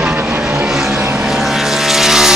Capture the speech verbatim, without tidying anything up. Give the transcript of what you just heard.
(no speech)